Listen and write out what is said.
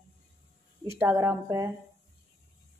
Instagram पे।